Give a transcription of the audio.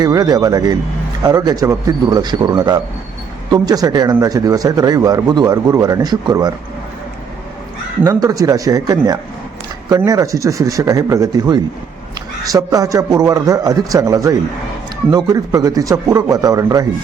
वेळ द्यावा लागेल. आरोग्याच्या बाबतीत दुर्लक्ष करू नका. तुमच्यासाठी आनंदाचे दिवस आहेत रविवार, बुधवार, गुरुवार आणि शुक्रवार. नंतरची राशी आहे कन्या. कन्या राशीचं शीर्षक आहे प्रगती होईल. सप्ताहाच्या पूर्वार्ध अधिक चांगला जाईल. नोकरीत प्रगतीचा पूरक वातावरण राहील.